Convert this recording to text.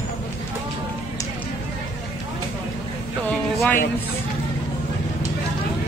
So, wines.